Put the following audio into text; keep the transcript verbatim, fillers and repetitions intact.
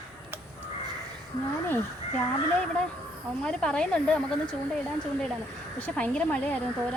ഞാനേ രാവിലെ ഇവിടെ അവന്മാർ പറയുന്നുണ്ട് നമുക്കൊന്ന് ചൂണ്ടയിടാൻ ചൂണ്ടയിടാൻ, പക്ഷെ ഭയങ്കര മഴയായിരുന്നു. തോരാ.